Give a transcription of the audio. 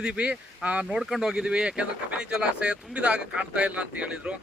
ನೋಡ್ಕೊಂಡು ಹೋಗಿದೀವಿ. ಯಾಕೆಂದ್ರೆ ಕಬಿನಿ ಜಲಾಶಯ ತುಂಬಿದಾಗ ಕಾಣ್ತಾ ಇಲ್ಲ ಅಂತ ಹೇಳಿದ್ರು.